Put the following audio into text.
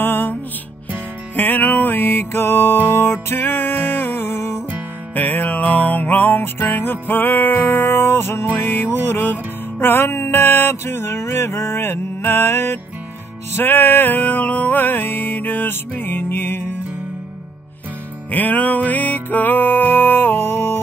In a week or two, a long, long string of pearls, and we would have run down to the river at night, sailed away, just me and you. In a week or